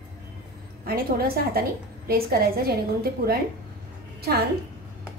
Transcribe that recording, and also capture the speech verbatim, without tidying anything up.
आणि थोडंसं हाताने प्रेस करायचं, जेणेकरून ते पुरण छान.